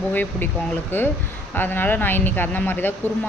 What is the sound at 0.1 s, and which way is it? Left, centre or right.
Speech, left.